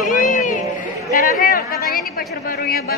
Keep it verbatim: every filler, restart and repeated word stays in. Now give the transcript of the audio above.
Kak Rahel, katanya ini pacar barunya Bang.